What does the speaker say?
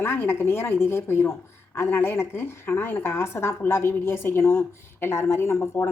எனக்கு நேரம் இதிலே போயிடும். அதனால் எனக்கு, ஆனால் எனக்கு ஆசை தான் ஃபுல்லாகவே வீடியோ செய்யணும், எல்லோரும் மாதிரியும் நம்ம போடணும்.